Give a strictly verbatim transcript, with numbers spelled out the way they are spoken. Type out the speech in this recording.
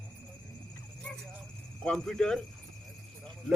Computer.